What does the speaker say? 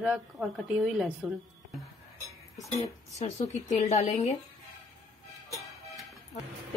और कटी हुई लहसुन। इसमें सरसों की तेल डालेंगे।